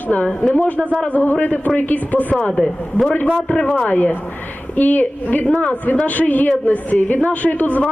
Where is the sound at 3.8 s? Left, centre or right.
Left.